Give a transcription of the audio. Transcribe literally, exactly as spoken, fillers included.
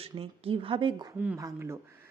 কিভাবে ঘুম ভাঙল।